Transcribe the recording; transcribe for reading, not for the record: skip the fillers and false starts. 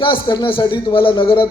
विकास करण्यासाठी तुम्हाला नगरात.